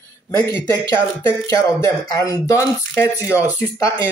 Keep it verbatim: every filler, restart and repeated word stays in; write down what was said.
Make you take care take care of them and don't hate your sister.